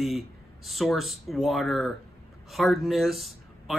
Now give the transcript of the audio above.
The source water hardness,